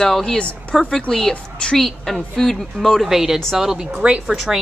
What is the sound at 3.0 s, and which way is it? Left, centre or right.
Chicken, centre.